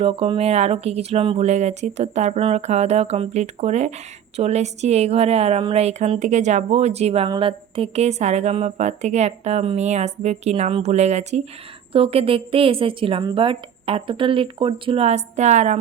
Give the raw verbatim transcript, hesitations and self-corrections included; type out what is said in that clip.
রকমের আরও কী কী ছিল আমি ভুলে গেছি। তো তারপর আমরা খাওয়া দাওয়া কমপ্লিট করে চলে এসেছি এই ঘরে। আর আমরা এখান থেকে যাব জি বাংলা থেকে সারেগামাপা থেকে একটা মেয়ে আসবে, কি নাম ভুলে গেছি, তো ওকে দেখতেই এসেছিলাম। বাট এতটা লেট করছিল আসতে আর।